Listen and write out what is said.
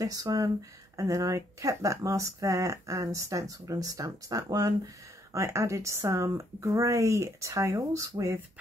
This one, and then I kept that mask there and stenciled and stamped that one. I added some grey tails with